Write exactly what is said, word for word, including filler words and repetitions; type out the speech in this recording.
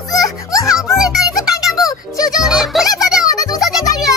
我好不容易当一次班干部，求求你不要撤掉我的注册检查员。